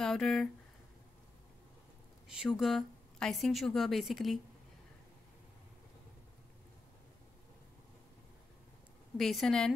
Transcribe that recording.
Powder, sugar, icing sugar basically, besan and